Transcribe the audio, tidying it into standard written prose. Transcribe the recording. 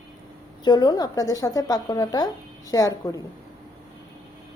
চলুন আপনাদের সাথে পাকোড়াটা শেয়ার করি।